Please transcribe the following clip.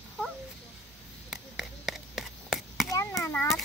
خب.